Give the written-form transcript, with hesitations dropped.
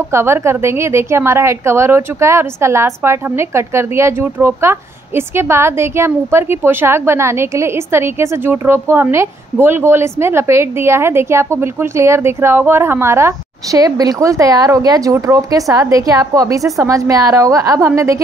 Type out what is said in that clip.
Cover कर देंगे। ये देखिए हमारा हेड कवर हो चुका है और इसका लास्ट पार्ट हमने कट कर दिया है जूट रोप का। इसके बाद देखिए हम ऊपर की पोशाक बनाने के लिए इस तरीके से जूट रोप को हमने गोल गोल इसमें लपेट दिया है। देखिए आपको बिल्कुल क्लियर दिख रहा होगा और हमारा शेप बिल्कुल तैयार हो गया जूट रोप के साथ। देखिए आपको अभी से समझ में आ रहा होगा। अब हमने देखिए।